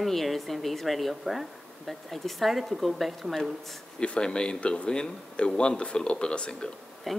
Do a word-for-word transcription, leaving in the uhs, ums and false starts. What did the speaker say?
Years in the Israeli opera, but I decided to go back to my roots. If I may intervene, a wonderful opera singer. Thank.